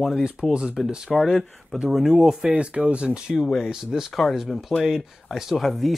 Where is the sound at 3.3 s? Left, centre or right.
Centre.